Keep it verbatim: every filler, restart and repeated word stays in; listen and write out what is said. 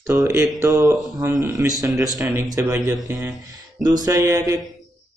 तो एक तो हम मिसअंडरस्टैंडिंग से बच जाते हैं। दूसरा यह है कि।